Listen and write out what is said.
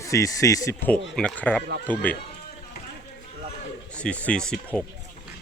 CC 16นะครับตู้เบส CC 16